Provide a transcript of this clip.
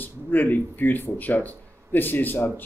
Really beautiful church. This is